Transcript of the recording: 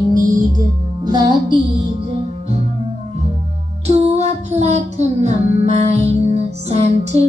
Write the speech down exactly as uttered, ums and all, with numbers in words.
Need the deed to a platinum mine, Santa.